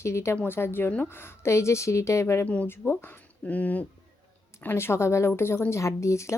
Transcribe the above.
সিঁড়িটা মোছার জন্য। তো এই যে সিঁড়িটা এবারে মুছবো, মানে সকালবেলা উঠে যখন ঝাড় দিয়েছিলাম।